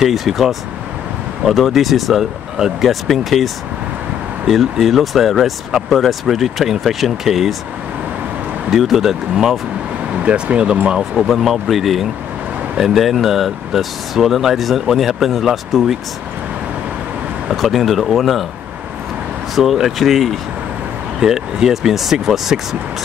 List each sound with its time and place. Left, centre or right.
0.0 s speech: centre
4.5 s speech: centre
8.6 s speech: centre
10.2 s speech: centre
11.2 s speech: centre
17.6 s speech: centre
19.5 s speech: centre